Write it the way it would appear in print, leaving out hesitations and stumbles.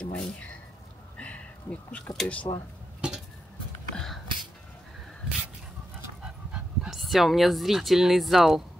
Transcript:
Мои. Микушка пришла. Все, у меня зрительный зал.